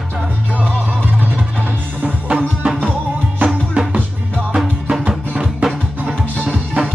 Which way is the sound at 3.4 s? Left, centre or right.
Right.